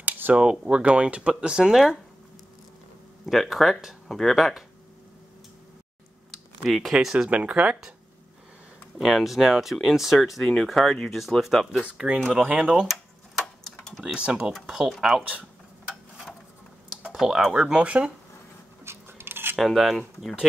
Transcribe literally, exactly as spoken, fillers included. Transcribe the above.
So we're going to put this in there, get it cracked. I'll be right back. The case has been cracked, and now to insert the new card, you just lift up this green little handle, the simple pull out, pull outward motion, and then you take